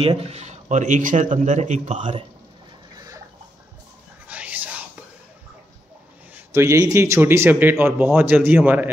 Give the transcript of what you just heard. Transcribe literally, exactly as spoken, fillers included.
है और एक शायद अंदर है, एक बाहर है भाई साहब। तो यही थी एक छोटी सी अपडेट और बहुत जल्दी हमारा।